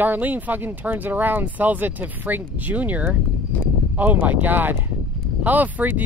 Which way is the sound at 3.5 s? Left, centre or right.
Left.